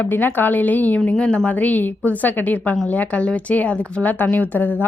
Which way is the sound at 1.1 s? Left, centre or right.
Centre.